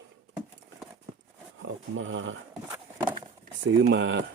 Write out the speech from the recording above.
ออกมา ซื้อมา